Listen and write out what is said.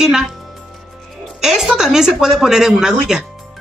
Esto también se puede poner en una duya.